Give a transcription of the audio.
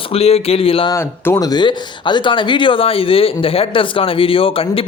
கேள்வியெல்லாம் தோணுது. அதுக்கான வீடியோ தான் இது. இந்த ஹேட்டர்ஸ்க்கான வீடியோ. கண்டிப்பாக.